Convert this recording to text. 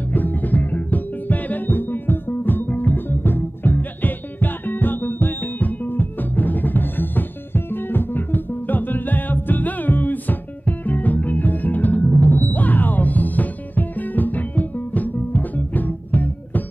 'Cause baby, you ain't got nothing left. Nothing left to lose. Wow.